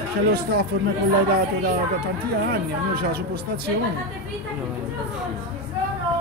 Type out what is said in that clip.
C'è lo staff ormai collaudato da tanti anni, ognuno ha la sua postazione.